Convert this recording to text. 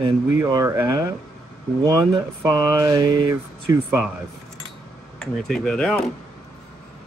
And we are at 1525. I'm gonna take that out.